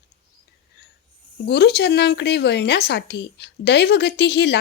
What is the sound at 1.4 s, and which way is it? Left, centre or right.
Speech, left.